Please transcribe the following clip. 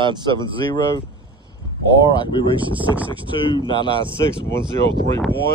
970, or I can be reached at 662-996-1031.